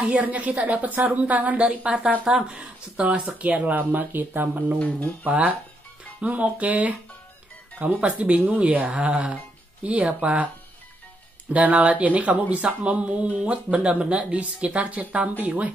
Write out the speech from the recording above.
Akhirnya kita dapat sarung tangan dari Pak Tatang setelah sekian lama kita menunggu, Pak. Oke. Kamu pasti bingung ya. Iya, Pak. Dan alat ini kamu bisa memungut benda-benda di sekitar Citampi. Weh.